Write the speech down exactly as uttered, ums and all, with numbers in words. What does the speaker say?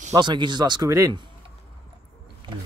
Last time you could just like screw it in. Yeah.